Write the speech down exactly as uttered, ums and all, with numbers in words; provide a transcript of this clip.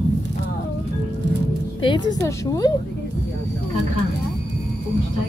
Das ist der Schul? Kagran. Umsteigen.